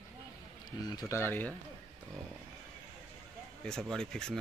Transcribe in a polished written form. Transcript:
छोटा गाड़ी है। तो ये सब गाड़ी फिक्स में।